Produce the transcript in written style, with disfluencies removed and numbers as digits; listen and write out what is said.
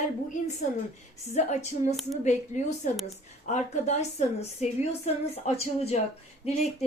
Bu insanın size açılmasını bekliyorsanız, arkadaşsanız, seviyorsanız açılacak. Dilekleri.